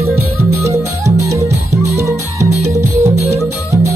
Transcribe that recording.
(no speech)